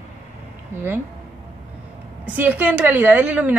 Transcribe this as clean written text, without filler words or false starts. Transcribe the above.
¿Y ven? Si es que en realidad el iluminador